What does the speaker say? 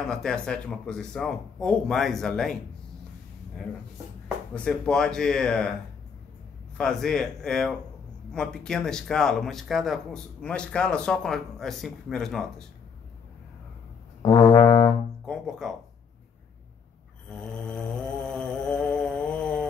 Até a sétima posição, ou mais além, né? Você pode fazer uma pequena escala, uma escala só com as cinco primeiras notas, com o bocal.